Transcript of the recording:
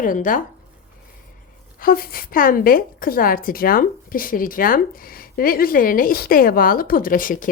Fırında hafif pembe kızartacağım, pişireceğim ve üzerine isteğe bağlı pudra şekeri.